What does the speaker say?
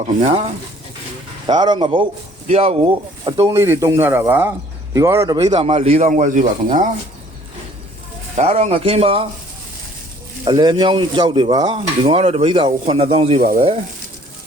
ခင်ဗျာ။ဒါကတော့ငပုတ်ပြားကိုအတုံးလေးတွေတုံးထားတာပါ။ဒီကတော့တပိဿာမှ4000ခွဲစီပါခင်ဗျာ။ဒါကတော့ငခင်းပါအလဲမြောင်းကြောက်တွေပါ။ဒီကောင်ကတော့တပိဿာကို9000စီပါပဲ။